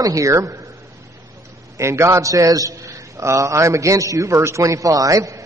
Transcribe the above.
Here, and God says, I'm against you, verse 25.